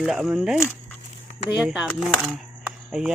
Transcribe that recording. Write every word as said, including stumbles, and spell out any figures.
Wala man day. Diatabs. Na ah. Ayan.